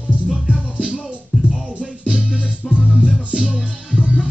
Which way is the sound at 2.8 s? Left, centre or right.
Right.